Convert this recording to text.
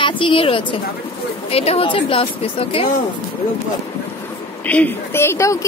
Matching এ রয়েছে। এটা হচ্ছে ব্লাউজ পিস। ওকে, তো এইটাও কি?